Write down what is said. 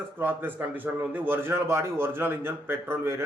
Scratchless కండిషన్లో ఉంది. Original body, original engine, petrol variant.